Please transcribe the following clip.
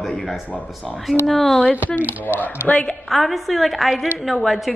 That you guys love the song. I know, it's been a lot. Like, honestly, like I didn't know what to